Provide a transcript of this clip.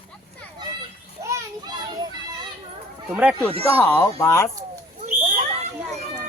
তোমরা একটু ওদিকে হও বাস।